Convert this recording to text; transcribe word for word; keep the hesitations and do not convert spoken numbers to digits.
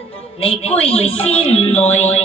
你居然先來。